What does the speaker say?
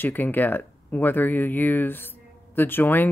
You can get, whether you use the join.